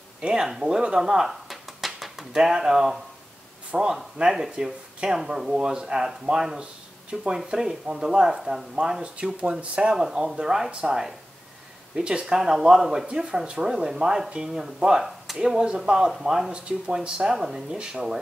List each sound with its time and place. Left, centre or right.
0.2 s speech: centre
1.5 s a sound: centre
3.7 s speech: centre
9.9 s speech: centre
17.3 s speech: centre